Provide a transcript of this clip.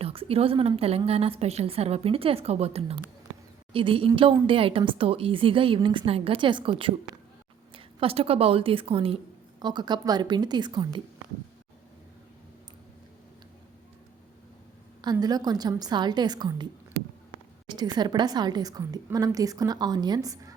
Talks. ఈరోజు మనం Telangana special సర్వపిండి చేసుకోబోతున్నాం. ఇది ఇంట్లో ఉండే ఐటమ్స్తో ఈజీగా ఈవినింగ్ స్నాక్గా చేసుకోవచ్చు. ఫస్ట్ ఒక బౌల్ తీసుకొని ఒక కప్ వరిపిండి తీసుకోండి. అందులో కొంచెం సాల్ట్ వేసుకోండి. టేస్ట్కి సరిపడా సాల్ట్ వేసుకోండి. మనం తీసుకున్న ఆనియన్స్,